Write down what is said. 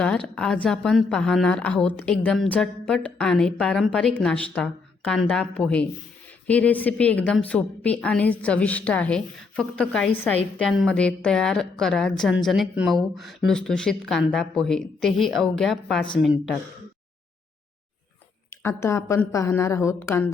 आज आपण पाहणार आहोत एकदम झटपट आणि पारंपरिक नाश्ता, कांदा पोहे. ही रेसिपी एकदम सोपी आणि चविष्ट आहे. फक्त काही साहित्यांमध्ये तयार करा झणझणीत मऊ लुसलुशीत कांदा पोहे, तेही अवघ्या 5 मिनिटात. आता आपण पाहणार आहोत कांदा.